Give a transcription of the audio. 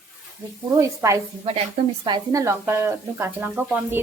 যে পুরো spicy, but একদম স্পাইসি না, লঙ্কা একদম কাঁচা লঙ্কাও কম দিয়ে।